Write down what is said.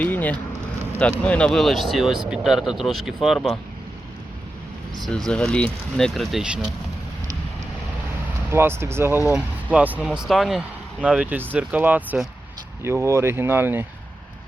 Україні. Так, ну і на вилочці ось підтерта трошки фарба. Це взагалі не критично. Пластик загалом в класному стані. Навіть ось дзеркала — це його оригінальні.